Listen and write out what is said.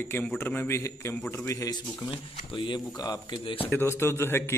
Computer में भी है, कंप्यूटर भी है इस बुक में। तो ये बुक आपके देख सकते हैं दोस्तों जो है।